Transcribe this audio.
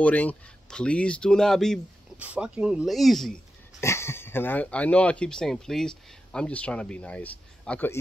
Please do not be fucking lazy. And I know I keep saying please. I'm just trying to be nice. I could.